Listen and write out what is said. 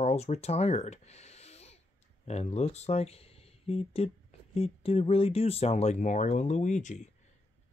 Charles retired. And looks like he did really do sound like Mario and Luigi.